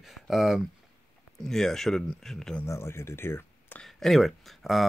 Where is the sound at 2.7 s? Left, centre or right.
Left.